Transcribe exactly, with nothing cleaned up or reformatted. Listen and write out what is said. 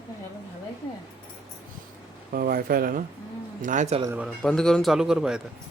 ह्याला झालाय काय? वायफायला ना नाही चालत बरं. बंद करून चालू कर पाहिजे.